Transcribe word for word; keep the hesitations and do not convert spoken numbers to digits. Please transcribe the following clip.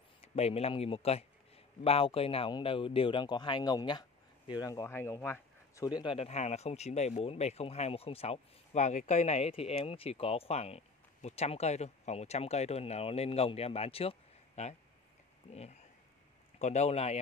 bảy mươi lăm nghìn một cây. Bao cây nào cũng đều, đều đang có hai ngồng nhá, đều đang có hai ngồng hoa. Số điện thoại đặt hàng là không chín bảy bốn bảy không hai một không sáu. Và cái cây này ấy thì em chỉ có khoảng một trăm cây thôi, khoảng một trăm cây thôi là nó lên ngồng thì em bán trước. Đấy. Còn đâu là em.